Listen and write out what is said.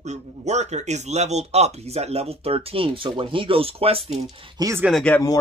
worker is leveled up. He's at level 13. So when he goes questing, he's going to get more